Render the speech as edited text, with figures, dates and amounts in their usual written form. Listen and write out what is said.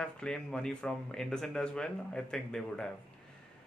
Have claimed money from IndusInd as well? I think they would have.